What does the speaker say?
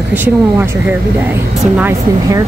Because she don't want to wash her hair every day. Some nice new hair.